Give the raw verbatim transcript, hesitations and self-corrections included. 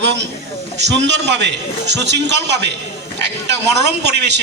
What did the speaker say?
এবং সুন্দরভাবে, সুশৃঙ্খলভাবে একটা মনোরম পরিবেশে।